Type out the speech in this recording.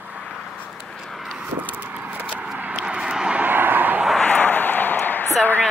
So we're going